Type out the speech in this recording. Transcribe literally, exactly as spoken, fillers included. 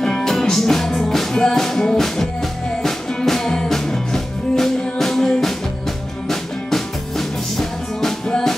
Je n'attends pas qu'on vienne, même quand plus rien ne vient. Je n'attends pas.